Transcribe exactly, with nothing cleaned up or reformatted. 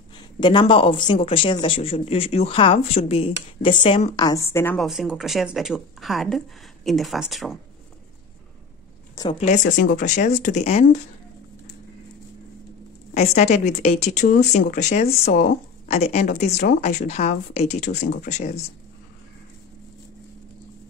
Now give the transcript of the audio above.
The number of single crochets that you should you, you have should be the same as the number of single crochets that you had in the first row. So place your single crochets to the end. I started with eighty-two single crochets, so at the end of this row I should have eighty-two single crochets.